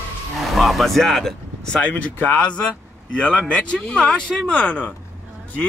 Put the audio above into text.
Ó, rapaziada, saímos de casa e ela mete marcha, hein, mano? Que